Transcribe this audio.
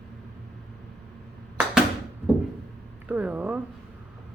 또요.